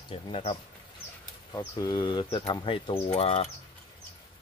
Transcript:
เห็นนะครับ ก็คือจะทำให้ตัว